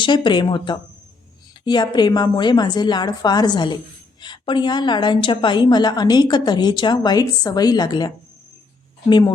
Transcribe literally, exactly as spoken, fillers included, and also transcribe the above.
प्रेम होतं. या प्रेमामुळे माझे लाड फार झाले, पण या लाडांच्या पायी मला अनेक तऱ्हेच्या वाईट सवयी लागल्या. मी.